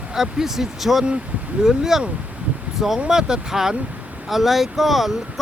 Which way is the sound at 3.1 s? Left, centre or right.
Centre.